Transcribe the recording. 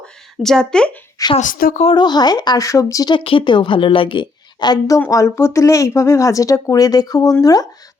যাতে স্বাস্থ্যকরও হয় আর সবজিটা খেতেও ভালো লাগে। একদম অল্প তেলে এইভাবে ভাজাটা করে দেখো বন্ধুরা।